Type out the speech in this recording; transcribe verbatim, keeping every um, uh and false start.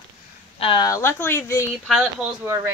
Uh, luckily, the pilot holes were already